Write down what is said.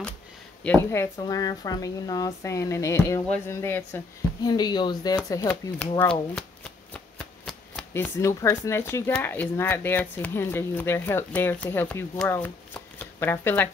Yeah, you had to learn from it, you know what I'm saying? And it wasn't there to hinder you. It was there to help you grow. This new person that you got is not there to hinder you. They're there to help you grow. But I feel like